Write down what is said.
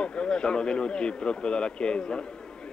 Sono venuti proprio dalla chiesa.